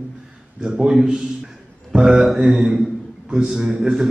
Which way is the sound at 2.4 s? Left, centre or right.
Right.